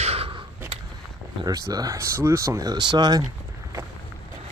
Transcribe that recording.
There's the sluice on the other side.